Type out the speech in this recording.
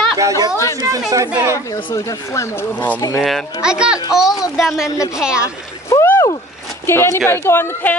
Val, you have tissues inside the So we got phlegm all over. Oh man. I got all of them in the path. Woo! Did anybody go on the path?